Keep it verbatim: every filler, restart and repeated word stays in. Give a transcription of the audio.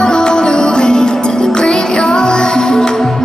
All the way to the graveyard.